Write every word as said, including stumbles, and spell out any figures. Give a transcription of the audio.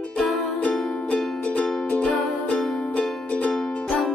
(no speech)